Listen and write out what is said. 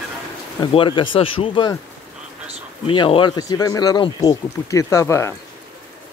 Agora com essa chuva, minha horta aqui vai melhorar um pouco, porque estava.